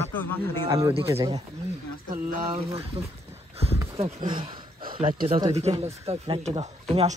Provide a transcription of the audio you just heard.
আমি ওদিকে যাই। লাইটটা দাও তো এদিকে, লাইটটা দাও, তুমি আসো।